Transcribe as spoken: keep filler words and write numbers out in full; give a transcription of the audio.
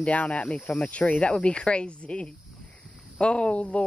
Down at me from a tree. That would be crazy. Oh, Lord.